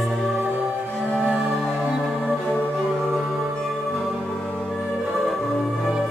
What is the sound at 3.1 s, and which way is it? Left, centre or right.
Music, centre.